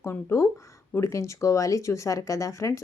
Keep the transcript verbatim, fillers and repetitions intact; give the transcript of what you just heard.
కుంటూ ఉడికించుకోవాలి. చూసారు కదా ఫ్రెండ్స్.